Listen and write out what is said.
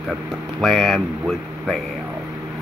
that the plan would fail.